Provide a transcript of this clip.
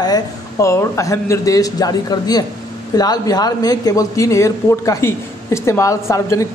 है और अहम निर्देश जारी कर दिए हैं। फिलहाल बिहार में केवल 3 एयरपोर्ट का ही इस्तेमाल सार्वजनिक।